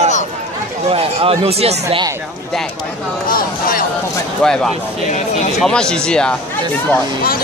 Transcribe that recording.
Don't have. Nocius deck. Don't have ah? How much is it ah? Import.